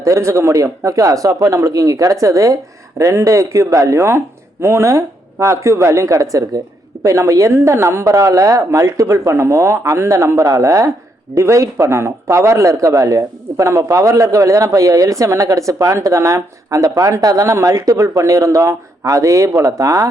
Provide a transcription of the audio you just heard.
தெரிஞ்சுக்க முடியும். ஓகேவா? ஸோ அப்போ நம்மளுக்கு இங்கே கிடச்சது ரெண்டு cube value, மூணு கியூப் வேல்யூ கிடச்சிருக்கு. இப்போ நம்ம எந்த நம்பரால் மல்டிபிள் பண்ணமோ அந்த நம்பரால் டிவைட் பண்ணணும் பவரில் இருக்க வேல்யூ. இப்போ நம்ம பவரில் இருக்க வேல்யூ தானே. இப்போ எல்சிஎம் என்ன கிடச்சி? 12 தானே. அந்த 12-ஆ தானே மல்டிபிள் பண்ணியிருந்தோம். அதே போல் தான்.